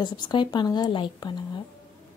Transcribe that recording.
Subscribe பண்ணுங்கள், like பண்ணுங்கள்.